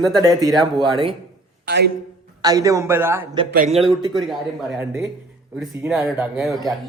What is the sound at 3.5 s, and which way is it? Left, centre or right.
Speech, right.